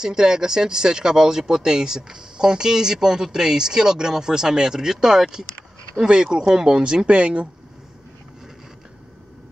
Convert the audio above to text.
Entrega 107 cavalos de potência com 15,3 kgfm de torque, um veículo com um bom desempenho.